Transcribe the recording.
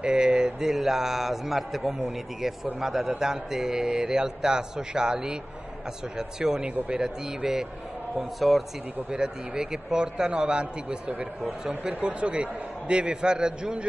Della Smart Community, che è formata da tante realtà sociali, associazioni, cooperative, consorzi di cooperative che portano avanti questo percorso. È un percorso che deve far raggiungere